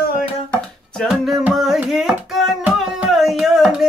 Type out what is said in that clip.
چن ماہی کانوں لائیاں نے۔